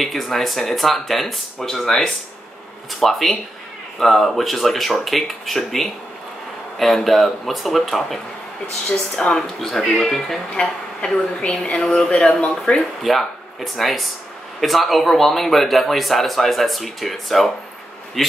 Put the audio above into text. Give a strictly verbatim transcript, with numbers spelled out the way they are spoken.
Cake is nice and it's not dense, which is nice. It's fluffy, uh, which is like a shortcake should be. And uh, what's the whipped topping? It's just um, Just heavy whipping cream? Heavy whipping cream and a little bit of monk fruit. Yeah, it's nice. It's not overwhelming, but it definitely satisfies that sweet tooth. So.